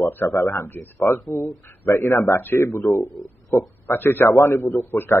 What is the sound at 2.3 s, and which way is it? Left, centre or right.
A man's voice, left.